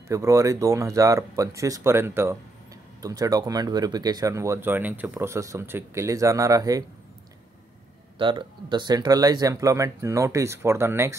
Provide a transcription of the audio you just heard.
February 2025पर्यंत तुमचे document verification व जॉईनिंगची process तुमची केली जाणार आहे. तर the centralize employment notice for the next.